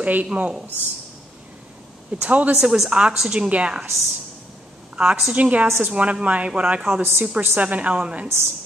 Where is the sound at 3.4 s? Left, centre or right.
Right.